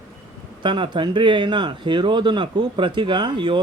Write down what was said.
తన తండ్రి అయిన హేరోదునకు ప్రతిగా.